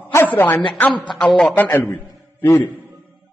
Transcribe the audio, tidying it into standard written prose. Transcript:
Xasri nicamta alloo dhan alwey. Fiiri.